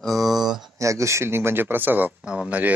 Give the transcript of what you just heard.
Jak już silnik będzie pracował. A mam nadzieję,